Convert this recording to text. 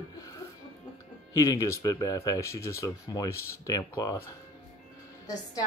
He didn't get a spit bath, actually, just a moist, damp cloth. The